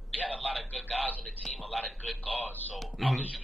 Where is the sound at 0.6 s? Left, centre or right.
Centre.